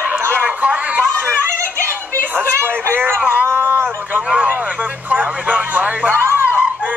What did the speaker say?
We got a carpet muncher. Let's play beer pong. Come on. Carpet muncher.